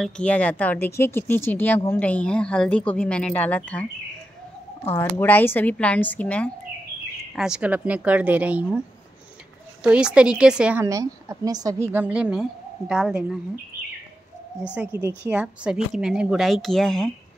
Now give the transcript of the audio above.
किया जाता है। और देखिए कितनी चींटियाँ घूम रही हैं। हल्दी को भी मैंने डाला था और गुड़ाई सभी प्लांट्स की मैं आजकल अपने कर दे रही हूँ। तो इस तरीके से हमें अपने सभी गमले में डाल देना है। जैसा कि देखिए आप, सभी की मैंने गुड़ाई किया है।